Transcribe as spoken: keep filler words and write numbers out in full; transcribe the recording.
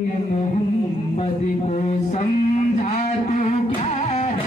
मोहम्मद को समझा तू क्या।